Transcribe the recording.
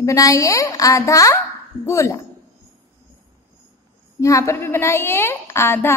बनाइए आधा गोला। यहाँ पर भी बनाइए आधा।